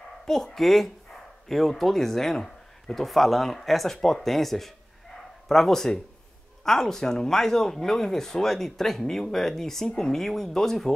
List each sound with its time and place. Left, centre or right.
0.2 s speech: centre